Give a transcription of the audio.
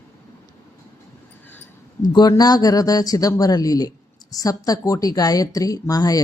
ಗೊಣ್ಣಾಗರದ Chidambara Leele, ಸಪ್ತಕೋಟಿ Gayatri ಮಹಾಯಜ್ಞ.